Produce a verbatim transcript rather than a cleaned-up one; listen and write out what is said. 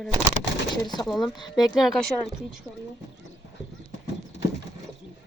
İçeri salalım. Bekleyin arkadaşlar, erkeği çıkarıyor.